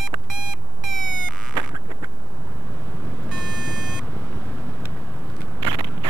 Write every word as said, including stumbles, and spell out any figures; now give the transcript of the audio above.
(no speech)